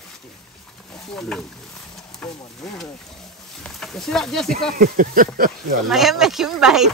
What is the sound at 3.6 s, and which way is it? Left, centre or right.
Speech, centre.